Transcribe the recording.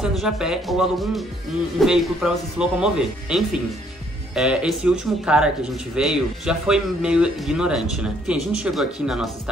Anda de a pé ou aluga um veículo pra você se locomover. Enfim, esse último cara que a gente veio já foi meio ignorante, né? Enfim, a gente chegou aqui na nossa